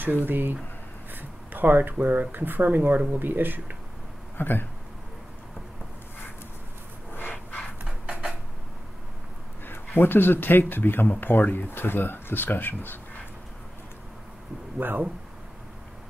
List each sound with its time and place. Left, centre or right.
0.0 s speech: right
4.4 s speech: left
7.2 s a sound: left
7.8 s a sound: right
9.7 s speech: left
14.8 s speech: right